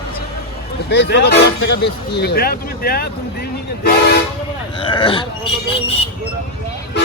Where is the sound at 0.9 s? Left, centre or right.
Left.